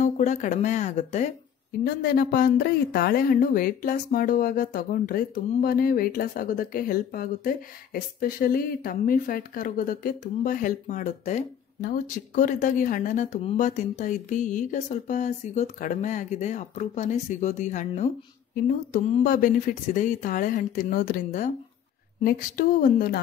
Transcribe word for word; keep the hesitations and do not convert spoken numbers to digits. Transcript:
ಕೂಡ ಕಡಿಮೆ ಆಗುತ್ತೆ. ಇನ್ನೊಂದೇನಪ್ಪ ಅಂದರೆ ಈ ತಾಳೆ ಹಣ್ಣು ವೆಯ್ಟ್ ಲಾಸ್ ಮಾಡುವಾಗ ತಗೊಂಡ್ರೆ ತುಂಬಾ ವೆಯ್ಟ್ ಲಾಸ್ ಆಗೋದಕ್ಕೆ ಹೆಲ್ಪ್ ಆಗುತ್ತೆ. Especially tummy fat ಕರಗೋದಕ್ಕೆ ತುಂಬ ಹೆಲ್ಪ್ ಮಾಡುತ್ತೆ. ನಾವು ಚಿಕ್ಕೋರಿದ್ದಾಗ ಈ ಹಣ್ಣನ್ನು ತುಂಬ ತಿಂತಾ ಇದ್ವಿ. ಈಗ ಸ್ವಲ್ಪ ಸಿಗೋದು ಕಡಿಮೆ ಆಗಿದೆ, ಅಪರೂಪನೇ ಸಿಗೋದು ಈ ಹಣ್ಣು. ಇನ್ನು ತುಂಬ ಬೆನಿಫಿಟ್ಸ್ ಇದೆ ಈ ತಾಳೆ ಹಣ್ಣು ತಿನ್ನೋದ್ರಿಂದ. ನೆಕ್ಸ್ಟು ಒಂದು.